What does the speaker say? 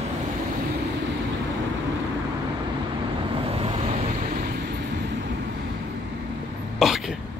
Okay.